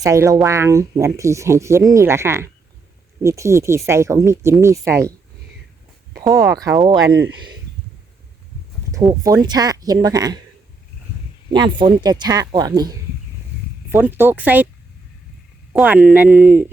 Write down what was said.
ใส่ระวางเหมือนที่ให้เห็นนี่แหละค่ะ วิธีที่ใส่ของมีกินมีใส่ พ่อเขาอัน ถูกฝนชะเห็นปะคะ ยามฝนจะชะออกนี่ ฝนตกใส่ ก้อนนั่น